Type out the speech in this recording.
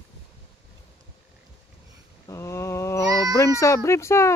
Oh, Brimsa, Brimsa.